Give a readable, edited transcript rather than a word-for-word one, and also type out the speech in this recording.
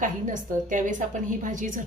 काही नसतं, त्यावेळेस आपण ही भाजी.